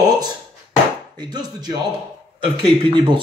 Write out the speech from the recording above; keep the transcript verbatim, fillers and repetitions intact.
But it does the job of keeping your butter.